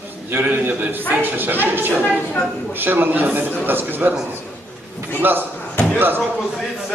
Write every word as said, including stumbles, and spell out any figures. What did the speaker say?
Юрій Леонідович, все чи ще? Ще, ще в мене є одне депутатське звернення. Будь ласка, будь ласка. Пропозиція.